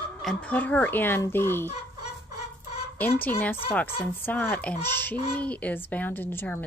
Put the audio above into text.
And put her in the empty nest box inside, and she is bound and determined.